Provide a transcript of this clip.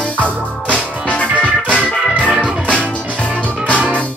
(no speech)